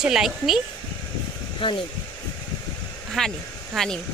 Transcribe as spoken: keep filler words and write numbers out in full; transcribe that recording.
Like me Honey. Honey honey.